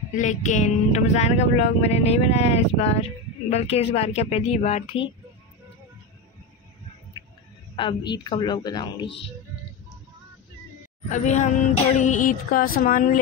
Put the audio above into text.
लेकिन रमज़ान का व्लॉग मैंने नहीं बनाया इस बार, बल्कि इस बार क्या पहली बार थी। अब ईद का व्लॉग बनाऊंगी। अभी हम थोड़ी ईद का सामान।